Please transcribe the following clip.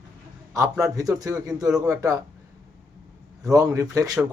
আপনার ভিতর থেকে কিন্তু এরকম একটা রং রিফ্লেকশন।